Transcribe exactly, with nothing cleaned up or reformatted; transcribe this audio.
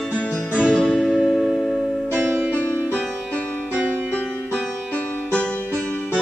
(no speech)